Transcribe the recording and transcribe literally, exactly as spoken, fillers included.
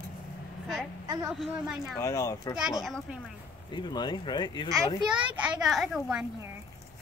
Okay. I'm gonna open one of mine now. Five dollars, first one. Daddy, I'm opening mine. Even money, right? Even money. I feel like I got like a one here.